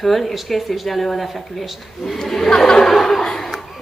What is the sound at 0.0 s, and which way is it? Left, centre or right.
A woman's voice, centre.